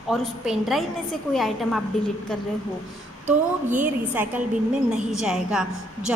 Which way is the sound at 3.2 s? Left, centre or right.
Right.